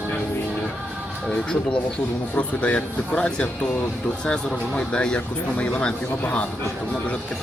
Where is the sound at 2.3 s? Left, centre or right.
Centre.